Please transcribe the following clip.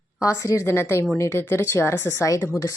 ஆசிரியர் தினத்தை முன்னிட்டு திருச்சி அரசு சையது.